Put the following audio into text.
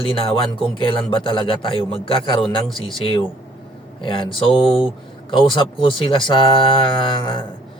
Linawan kung kailan ba talaga tayo magkakaroon ng sisiw. Ayan. So, kausap ko sila sa